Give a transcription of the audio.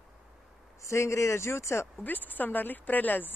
Se jim gre na živce. V bistvu sem bila glih prejle.